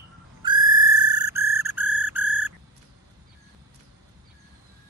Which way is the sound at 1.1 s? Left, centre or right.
Centre.